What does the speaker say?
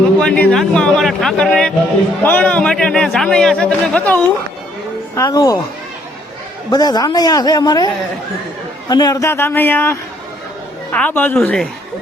ભગવાનની જાનમાં અમારા ઠાકરને પરણવા માટે ને જાનૈયા છે, તમને બતાવું. આ જુઓ, બધા જાનૈયા છે અમારે અને અડધા જાનૈયા આ બાજુ છે.